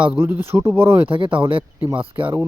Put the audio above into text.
মাছগুলো যদি ছোটো বড় হয়ে থাকে তাহলে একটি মাছকে আর